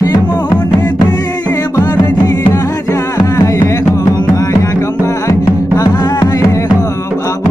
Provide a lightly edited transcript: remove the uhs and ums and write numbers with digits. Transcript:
मोने ते बार जिया जाए हो माया कमाए आए हो बाबू।